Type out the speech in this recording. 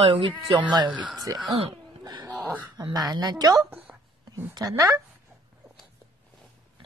여기 있지, 엄마 여기 있지. 응. 엄마 안아줘? 괜찮아?